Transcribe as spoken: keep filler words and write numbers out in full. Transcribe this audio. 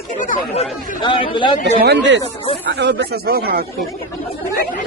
ده عيد ميلاد. باشمهندس اقعد بس اصورك مع الدكتور.